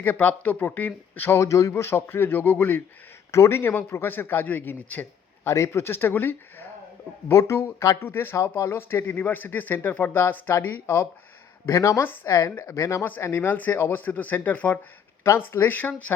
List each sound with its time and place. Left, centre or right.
0.0 s speech: left
1.4 s a man's voice: left
5.5 s a man's voice: left
7.3 s speech: left
8.0 s a man's voice: left
8.4 s a man's voice: left
11.6 s speech: left
12.0 s speech: left
12.3 s speech: left
13.2 s a man's voice: left